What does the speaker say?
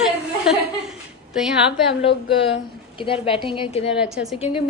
तो यहाँ पे हम लोग किधर बैठेंगे, किधर अच्छा से, क्योंकि।